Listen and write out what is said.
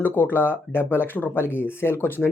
2,70,00,000 రూపాయలకి సేల్కి వచ్చిందండి.